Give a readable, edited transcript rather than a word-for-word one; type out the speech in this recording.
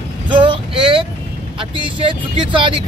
जो एक अतिशय चुकीचा आणि